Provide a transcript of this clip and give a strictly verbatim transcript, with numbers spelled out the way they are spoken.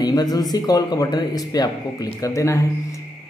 Emergency call का button, इस पर आपको क्लिक कर देना है।